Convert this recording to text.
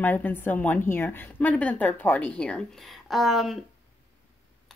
Might have been someone here. Might have been a third party here.